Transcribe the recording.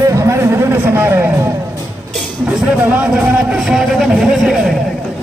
हमारे हृदय में समा रहे हैं, इसलिए भगवान जगन्नाथ का स्वागत हम हृदय से करें।